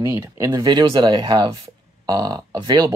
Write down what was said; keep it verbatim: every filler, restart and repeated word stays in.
Need. In the videos that I have uh, available,